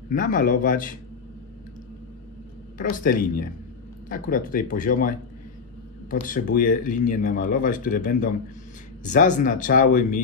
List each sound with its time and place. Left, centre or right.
0.1 s speech: left
2.8 s speech: left